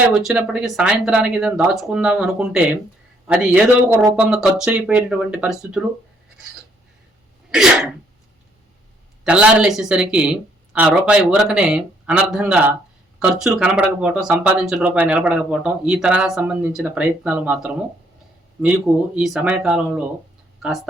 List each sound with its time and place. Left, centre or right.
0.1 s speech: centre
7.5 s speech: centre
9.2 s speech: centre
19.1 s speech: centre